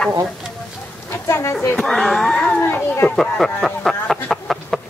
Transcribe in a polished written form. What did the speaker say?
お茶の収穫どうもありがとうございます。